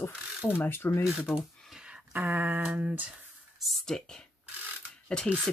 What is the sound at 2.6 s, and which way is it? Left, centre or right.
Speech, right.